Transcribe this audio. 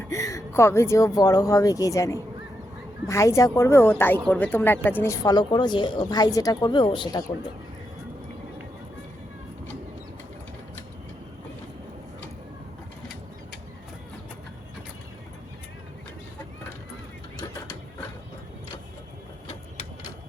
কবে যে ও বড় হবে কে জানে। ভাই যা করবে ও তাই করবে। তোমরা একটা জিনিস ফলো করো যে ও ভাই যেটা করবে ও সেটা করবে।